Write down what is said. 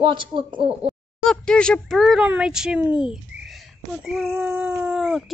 Watch, look, look, look. Look, there's a bird on my chimney. Look, look, look, look.